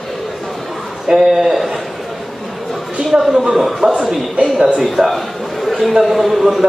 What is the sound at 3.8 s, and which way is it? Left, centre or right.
Speech, right.